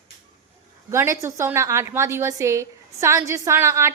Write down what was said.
ગણેશ ઉત્સવના આઠમા દિવસે સાંજે 8:30.